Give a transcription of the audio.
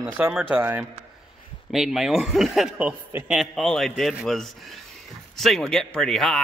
In the summertime, made my own little fan. All I did was, this thing would get pretty hot.